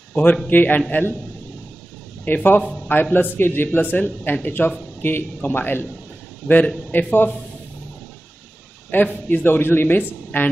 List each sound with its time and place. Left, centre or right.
0.1 s a man's voice: left
2.2 s a man's voice: left
6.4 s a man's voice: centre
6.9 s a man's voice: left
8.9 s a man's voice: left